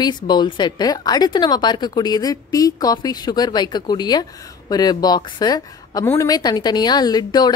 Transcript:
Piece Bowl set. அடுத்து நம்ம பார்க்கக்கூடியது tea, coffee, sugar வைக்கக்கூடிய ஒரு பாக்ஸு. மூணுமே தனித்தனியாக லிட்டோட.